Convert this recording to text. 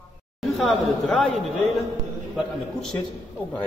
Nu gaan we de draaiende delen wat aan de koets zit ook nog